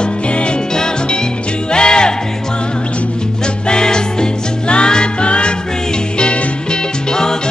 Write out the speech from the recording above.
Can come to everyone. The best things in life are free. Oh, the